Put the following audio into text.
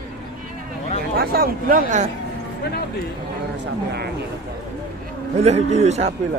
Kosong blong ah. Alah iki wis sapi lah.